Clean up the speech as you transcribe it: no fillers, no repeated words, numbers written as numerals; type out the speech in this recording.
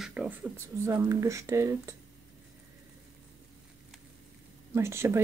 Stoffe zusammengestellt. Möchte ich aber